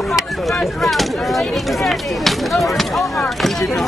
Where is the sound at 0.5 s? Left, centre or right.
Centre.